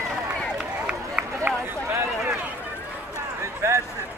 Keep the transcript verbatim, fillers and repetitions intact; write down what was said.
It's bastard.